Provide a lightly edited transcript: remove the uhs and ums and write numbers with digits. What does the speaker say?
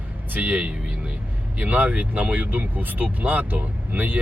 цієї війни. І навіть, на мою думку, вступ НАТО не є.